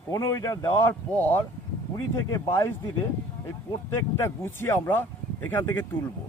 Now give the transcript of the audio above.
কোনোউইডার দেওয়ার পর 20 থেকে 22 দিনে এই প্রত্যেকটা গুছি আমরা এখান থেকে তুলব।